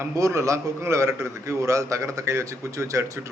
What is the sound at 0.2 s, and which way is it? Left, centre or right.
A man's voice, right.